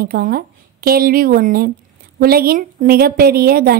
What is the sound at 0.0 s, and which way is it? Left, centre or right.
A woman's voice, right.